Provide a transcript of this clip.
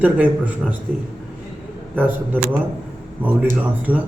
इतर काही प्रश्न असतील त्या संदर्भात माऊली लॉन्सला.